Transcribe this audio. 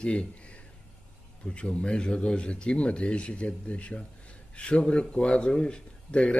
Aquí, potser un mes o dos aquí mateix, aquest d'això, sobre quadros de.